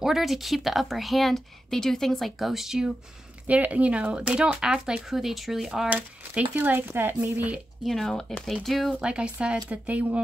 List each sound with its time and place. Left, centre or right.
0.0 s speech: centre
3.4 s speech: right; by 5.9 s centre
5.9 s a woman's voice: right
7.3 s speech: right
7.8 s speech: centre
9.0 s speech: centre